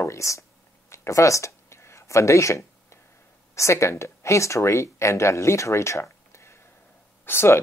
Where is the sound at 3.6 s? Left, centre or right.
Left.